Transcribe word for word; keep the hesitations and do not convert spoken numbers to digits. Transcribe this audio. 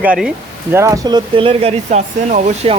গাড়ি। যারা আসলে তেলের গাড়ি চাচ্ছেন, অবশ্যই।